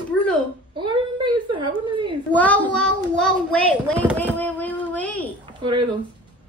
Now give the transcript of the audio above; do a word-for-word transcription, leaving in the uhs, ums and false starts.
Bruno. Oh, I remember I used to have one of these. Whoa, whoa, whoa, wait, wait, wait, wait, wait, wait, wait. What are those?